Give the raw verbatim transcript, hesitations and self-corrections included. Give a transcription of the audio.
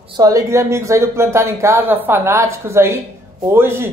Só alegria, amigos aí do Plantar em Casa, fanáticos aí. Hoje